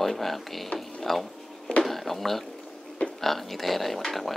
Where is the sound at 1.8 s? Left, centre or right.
Centre.